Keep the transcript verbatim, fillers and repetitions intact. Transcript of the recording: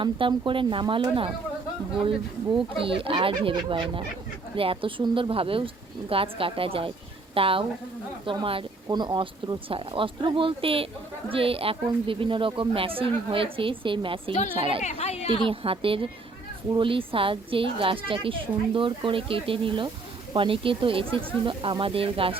আমতাম করে নামালো না, বলবো কি আর ভেবে পায় না যে এত সুন্দরভাবেও গাছ কাটা যায়, তাও তোমার কোনো অস্ত্র ছাড়া। অস্ত্র বলতে যে এখন বিভিন্ন রকম মেশিন হয়েছে, সেই মেশিন ছাড়াই তিনি হাতের কুড়ুলির সাহায্যেই গাছটাকে সুন্দর করে কেটে নিল। অনেকে তো এসেছিলো আমাদের গাছ।